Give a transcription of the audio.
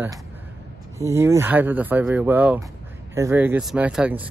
He really hyped up the fight very well. He has very good smack talking.